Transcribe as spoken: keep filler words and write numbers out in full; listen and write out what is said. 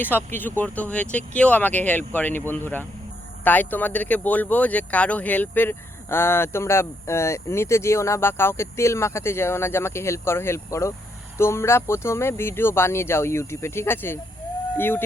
সব কিছু করতে হয়েছে, কেউ আমাকে হেল্প করেনি বন্ধুরা। তাই তোমাদেরকে বলবো যে কারো হেল্পের তোমরা নিতে যেও না বা কাউকে তেল মাখাতে যেও না যে আমাকে হেল্প করো হেল্প করো। তোমরা প্রথমে ভিডিও বানিয়ে যাও ইউটিউবে, ঠিক আছে? ইউটিউব।